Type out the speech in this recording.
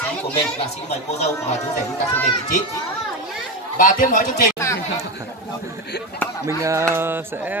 Của mình và xin mời cô dâu và chú rể chúng ta sẽ về vị trí. Và tiếp nối chương trình. Mình sẽ.